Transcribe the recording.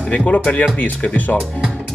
Ed è quello per gli hard disk di solito.